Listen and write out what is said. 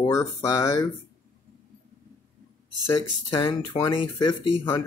4, 5, 6, 10, 20, 50, 100.